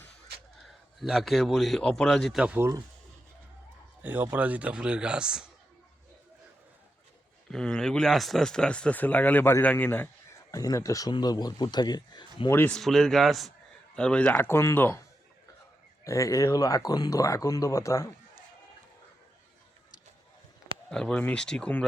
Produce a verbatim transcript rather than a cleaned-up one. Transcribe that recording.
যাকে বলি অপরাজিতা ফুল, এই অপরাজিতা ফুলের গাছ। এগুলি আস্তে আস্তে আস্তে আস্তে লাগালে বাড়ির আঙিনায় আঙিনাটা সুন্দর ভরপুর থাকে। মরিচ ফুলের গাছ, তারপরে এই যে আকন্দ, এই হলো আকন্দ, আকন্দ পাতা, তারপরে মিষ্টি কুমড়া।